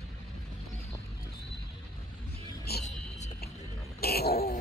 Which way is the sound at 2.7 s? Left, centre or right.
Left.